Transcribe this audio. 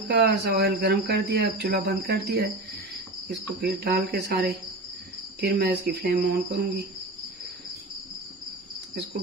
हल्का सा ऑयल गर्म कर दिया, अब चूल्हा बंद कर दिया है। इसको फिर डाल के सारे फिर मैं इसकी फ्लेम ऑन करूंगी। इसको।